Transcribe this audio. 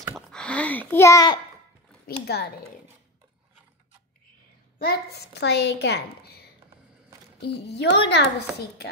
Yeah, we got it. Let's play again. You're now the seeker.